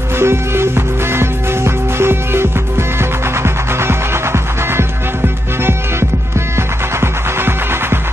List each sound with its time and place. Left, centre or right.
0.2 s music: right
3.4 s music: right